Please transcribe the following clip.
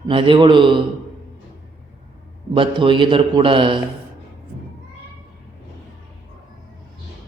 ನದಿಗಳು ಬತ್ತಿ ಹೋಗಿದ್ದರೂ ಕೂಡ.